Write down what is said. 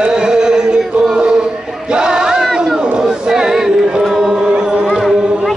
को क्या तुम हुसैन हो?